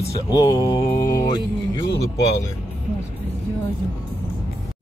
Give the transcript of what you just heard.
Ой, елы-палы. Господи, дядя.